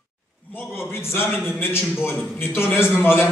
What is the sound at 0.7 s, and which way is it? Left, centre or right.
A man's voice, left.